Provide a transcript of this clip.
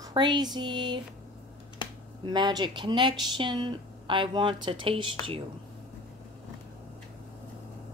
Crazy. Magic Connection. I Want to Taste You.